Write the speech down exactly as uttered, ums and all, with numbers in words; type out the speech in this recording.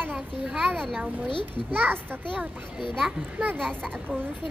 أنا في هذا العمر لا أستطيع تحديد ماذا سأكون في.